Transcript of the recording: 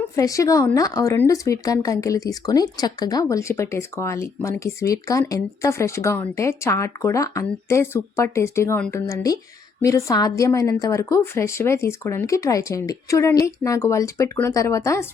ఫ్రెష్గా ఉన్న ఓ 2 sweet corn కంకెలు తీసుకొని చక్కగా ఒలిచి పెట్టేసుకోవాలి. మనకి స్వీట్ కార్న్ ఎంత ఫ్రెష్గా ఉంటే చాట్ కూడా అంతే సూపర్ టేస్టీగా ఉంటుందండి. మీరు సాధ్యమైనంత వరకు ఫ్రెష్వే తీసుకోవడానికి ట్రై చేయండి. చూడండి, నాకు వలిచి పెట్టుకున్న తర్వాత.